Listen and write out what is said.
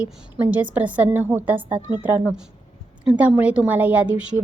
म्हणजेच प्रसन्न होत असतात मित्रांनो. त्यामुळे तुम्हाला या दिवशी.